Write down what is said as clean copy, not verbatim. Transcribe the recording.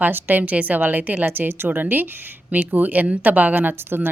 First time చేసే వాళ్ళైతే ఇలా చేసి చూడండి, మీకు ఎంత బాగా నచ్చుతుందంటే.